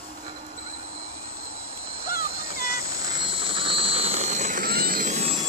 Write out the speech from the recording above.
Volgende!